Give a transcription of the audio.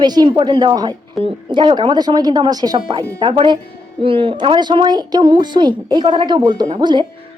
বেশি ইম্পর্টেন্ট দেওয়া হয়। যাই হোক, আমাদের সময় কিন্তু আমরা সেসব পাইনি। তারপরে আমাদের সময় কেউ মুড সুইং এই কথাটা কেউ বলতো না, বুঝলে।